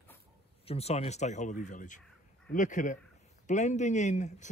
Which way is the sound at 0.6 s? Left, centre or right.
Left.